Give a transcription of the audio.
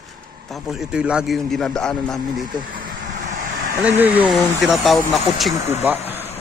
Tapos ito yung lagi yung dinadaanan namin dito. Alam nyo yung tinatawag na kutsing kuba.